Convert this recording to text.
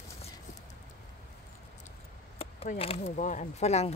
เพราะหยังฮู้บ่ อันฝรั่ง